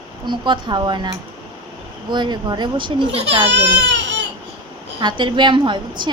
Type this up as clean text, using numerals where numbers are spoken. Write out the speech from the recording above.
কোনো কথা হয় না, ঘরে বসে নিজের কাজ হলো, হাতের ব্যায়াম হয়, বুঝছেন?